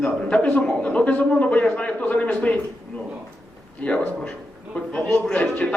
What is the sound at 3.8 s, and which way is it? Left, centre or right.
A man's voice, centre.